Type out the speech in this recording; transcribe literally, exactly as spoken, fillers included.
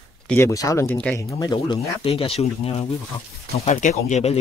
Cây dây mười sáu lên trên cây thì nó mới đủ lượng áp để ra xương được nha quý bà con. Không phải là kéo cọng dây bảy.